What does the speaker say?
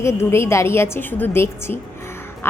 দূরেই দাঁড়িয়ে আছি, শুধু দেখছি।